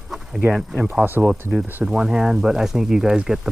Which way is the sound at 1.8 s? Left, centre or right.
Centre.